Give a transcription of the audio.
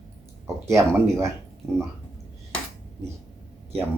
เอาแก้มมันดีกว่าเนาะ นี่แก้ม